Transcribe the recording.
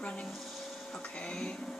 Running. Okay.